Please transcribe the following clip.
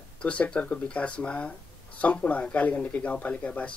त्यो सेक्टरको विकासमा सम्पूर्ण कालीगण्डकी गाउँपालिकावासी।